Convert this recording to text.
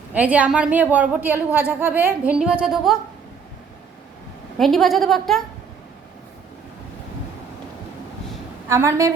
এই যে আমার মেয়ে বরবটি আলু ভাজা খাবে, ভেন্ডি ভাজা দেবো, ভেন্ডি ভাজা দেবো একটা। আমার মেয়ে।